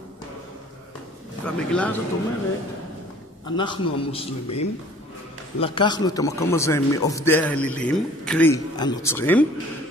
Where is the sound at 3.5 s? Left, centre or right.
Centre.